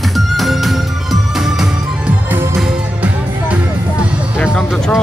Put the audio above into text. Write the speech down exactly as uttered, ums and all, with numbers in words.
Here comes the troll.